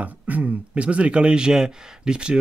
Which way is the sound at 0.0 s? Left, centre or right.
Right.